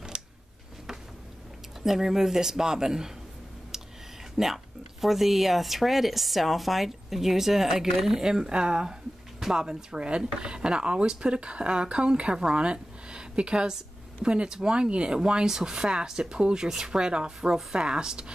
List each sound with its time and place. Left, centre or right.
0.1 s a sound: right
1.8 s speech: centre
4.4 s speech: centre
8.5 s speech: right
9.9 s speech: right
15.4 s speech: centre
16.6 s speech: centre
16.9 s speech: right